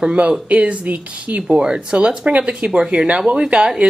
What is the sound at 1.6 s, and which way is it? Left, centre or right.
Speech, centre.